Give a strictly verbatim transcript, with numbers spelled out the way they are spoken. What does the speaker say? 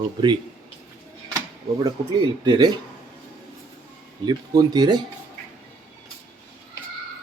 बबरी बाबडा, कुठली लिफ्ट आहे रे? लिफ्ट कोणती रे?